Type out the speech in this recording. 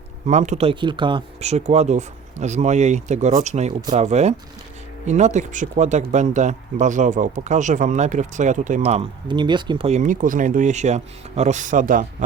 Mam tutaj kilka przykładów z mojej tegorocznej uprawy i na tych przykładach będę bazował. Pokażę Wam najpierw, co ja tutaj mam. W niebieskim pojemniku znajduje się rozsada.